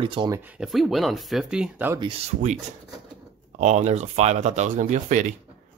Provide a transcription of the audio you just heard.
Told me if we win on 50, that would be sweet. Oh, and there's a 5. I thought that was going to be a 50.